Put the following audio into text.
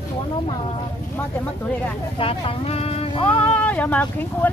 Yog mas kheev kuv.